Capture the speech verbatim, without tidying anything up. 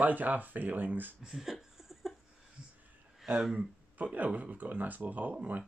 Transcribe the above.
Like our feelings. Um, but yeah, we've, we've got a nice little haul, haven't we?